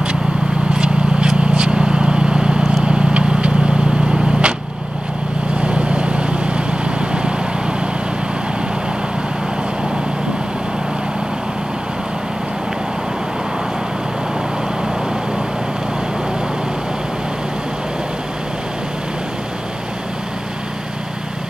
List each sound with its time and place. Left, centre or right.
0.7 s vehicle: right
5.6 s vehicle: right